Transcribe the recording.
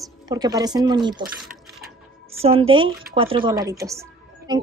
Porque parecen moñitos. Son de 4 dolaritos.